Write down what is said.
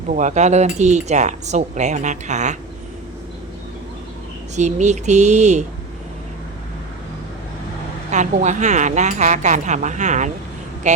บัวก็เริ่มที่จะสุกแล้วนะคะ ชิมอีกที การปรุงอาหารนะคะ การทำอาหาร